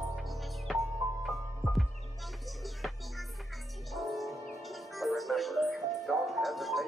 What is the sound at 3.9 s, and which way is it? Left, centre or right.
Music, centre.